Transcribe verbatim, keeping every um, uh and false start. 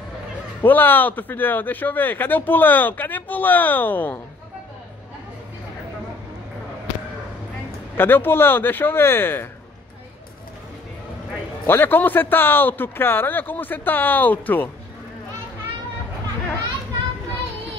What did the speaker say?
Pula alto, filhão. Deixa eu ver. Cadê o pulão? Cadê o pulão? Cadê o pulão? Deixa eu ver. Olha como você tá alto, cara. Olha como você tá alto.